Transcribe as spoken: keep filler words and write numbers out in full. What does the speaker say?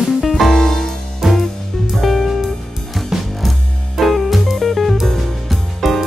(no speech)